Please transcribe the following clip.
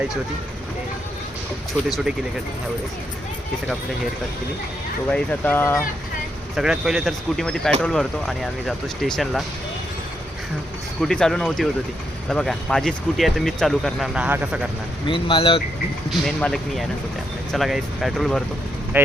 करायची होती. ते खूप छोटे छोटे केले कटिंग ह्यावेळेस, केस कापले, हेअर कट केली. सो गाईस, आता सगळ्यात पहिले तर स्कूटीमध्ये पेट्रोल भरतो आणि आम्ही जातो स्टेशनला. स्कूटी चालू नव्हती होत होती. आता बघा, माझी स्कूटी आहे तर मीच चालू करणार ना, हा कसा करणार? मेन मालक. मेन मालक मी आहे ना, तो त्यामुळे. चला गाईस, पेट्रोल भरतो.